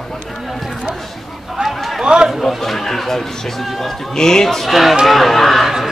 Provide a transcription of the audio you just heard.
Nic to nebylo.